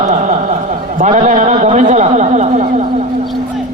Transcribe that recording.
Border line గమనించాలా?